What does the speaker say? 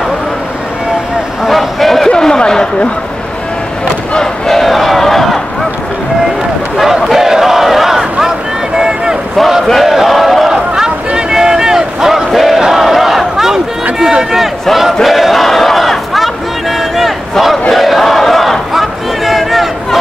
어떻게 엄마가 아니냐고요? 사퇴하라! 박근혜는 사퇴하라! 박근혜는 사퇴하라! 박근혜는 사퇴하라! 박근혜는.